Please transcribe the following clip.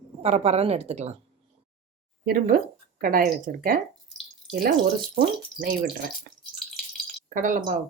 பரபரன்னு எடுத்துக்கலாம். இரும்பு கடாய் வச்சுருக்கேன். இதில் ஒரு ஸ்பூன் நெய் விடுறேன். கடலை மாவு.